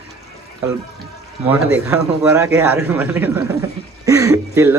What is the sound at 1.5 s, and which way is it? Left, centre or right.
A man's voice, centre.